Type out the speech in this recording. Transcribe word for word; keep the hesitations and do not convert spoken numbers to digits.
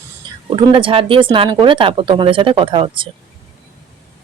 উঠোনটা ঝাড় দিয়ে স্নান করে তারপর তোমাদের সাথে কথা হচ্ছে।